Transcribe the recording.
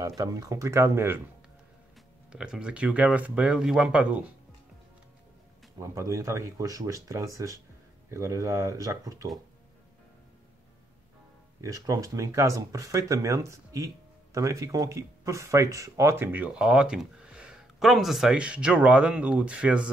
Está muito complicado mesmo. Então, temos aqui o Gareth Bale e o Ampadu. O Ampadu ainda estava aqui com as suas tranças, agora já cortou. E as cromos também casam perfeitamente e também ficam aqui perfeitos. Ótimo, Gil, ótimo. Cromo 16, Joe Rodon, o defesa